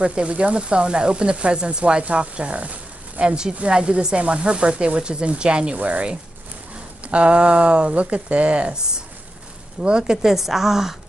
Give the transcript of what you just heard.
Birthday, we get on the phone, I open the presents while I talk to her. And I do the same on her birthday, which is in January. Oh, look at this. Look at this. Ah.